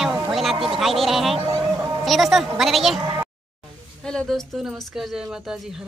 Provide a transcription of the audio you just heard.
वो भोलेनाथ जी दिखाई दे रहे हैं। चलिए दोस्तों बने रहिए। हेलो दोस्तों, नमस्कार, जय माता जी, हर।